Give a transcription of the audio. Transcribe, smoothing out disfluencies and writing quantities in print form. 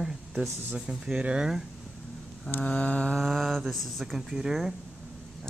This is a computer. This is a computer.